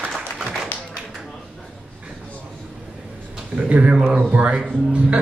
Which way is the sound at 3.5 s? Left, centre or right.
Right.